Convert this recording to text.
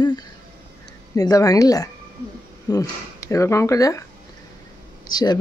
ନିଦ ଭାଙ୍ଗିଲା। ଏବେ କ'ଣ କରିବା?